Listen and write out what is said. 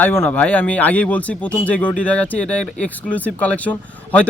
চাইবো না ভাই, আমি আগেই বলছি প্রথম যে গরুটি দেখাচ্ছি এটা এক্সক্লুসিভ কালেকশন, হয়তো।